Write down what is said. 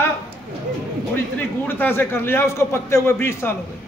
और इतनी गूढ़ता से कर लिया, उसको पकते हुए 20 साल हो गए।